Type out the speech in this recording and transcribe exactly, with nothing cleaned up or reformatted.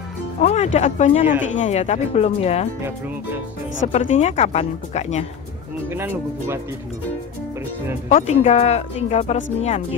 Oh, ada outboundnya Ya. nantinya ya, tapi belum ya. Ya, belum operasional. Sepertinya kapan bukanya? Kemungkinan nunggu bupati dulu. Perizinan dulu. Oh, tinggal tinggal peresmian.